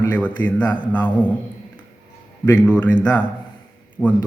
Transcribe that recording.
ವತಿಯಿಂದ ನಾವು ಬೆಂಗಳೂರಿನಿಂದ ಒಂದು.